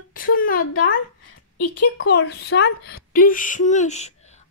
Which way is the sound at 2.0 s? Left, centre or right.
Left.